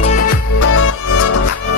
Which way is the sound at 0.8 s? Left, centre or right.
Left.